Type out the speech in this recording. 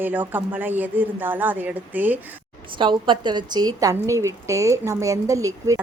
கம்மலோ எது இருந்தாலும் அதை எடுத்து ஸ்டவ் பற்ற வச்சு தண்ணி விட்டு நம்ம எந்த லிக்விட்.